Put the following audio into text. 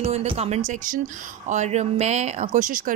Know in the comment section और मैं कोशिश करूँ।